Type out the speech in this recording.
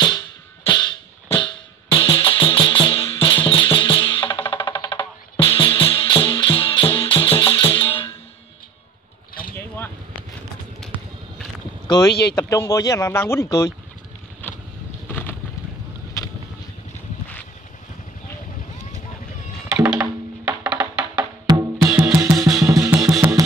Cười gì tập trung vô chứ đang quýnh cười.